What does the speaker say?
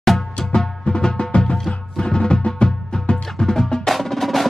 (no speech)